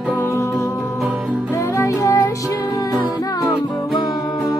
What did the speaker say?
God, मेरा यीशु number one.